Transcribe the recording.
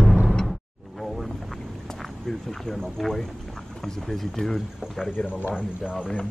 We're rolling. We're gonna take care of my boy. He's a busy dude. We gotta get him aligned and dialed in.